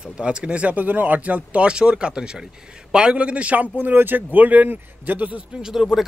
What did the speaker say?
তো আজকে নিয়েছি আপনাদের জন্য অরিজিনাল তসর কাতান শাড়ি। পাড়গুলো কিন্তু সম্পূর্ণ রয়েছে গোল্ডেন, যেহেতু স্প্রিং সুতোর উপরে।